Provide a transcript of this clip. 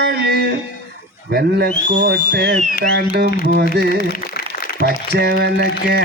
வெள்ளக்கோட்டை தாண்டும் போது பச்சை விளக்க.